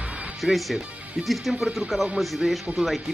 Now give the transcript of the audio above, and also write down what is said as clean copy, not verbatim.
Cheguei cedo e tive tempo para trocar algumas ideias com toda a equipa.